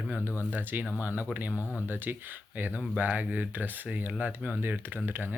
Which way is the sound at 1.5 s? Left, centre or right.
Left.